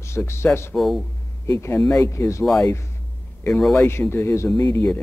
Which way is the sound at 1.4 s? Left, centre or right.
Left.